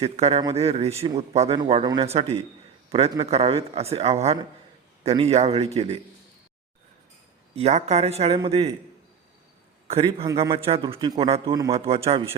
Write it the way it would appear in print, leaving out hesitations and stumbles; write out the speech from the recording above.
शेतकऱ्यामध्ये रेशीम उत्पादन वाढवण्यासाठी प्रयत्न करावेत, असे आवाहन त्यांनी यावेळी केले. या कार्यशाळेमध्ये खरीप हंगामाच्या दृष्टिकोनातून महत्त्वाच्या विषय.